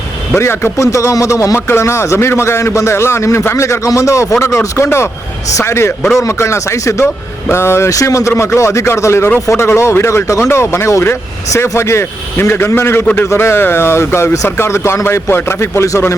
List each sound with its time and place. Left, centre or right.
0.3 s a man's voice: left
7.9 s a man's voice: left